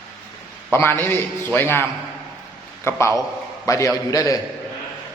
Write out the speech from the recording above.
ประมาณนี้พี่ สวยงาม กระเป๋าใบเดียวอยู่ได้เลย